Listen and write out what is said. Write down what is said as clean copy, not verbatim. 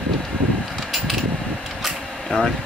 Rồi.